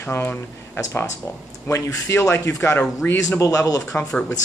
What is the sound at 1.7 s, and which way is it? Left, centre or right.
A man's voice, left.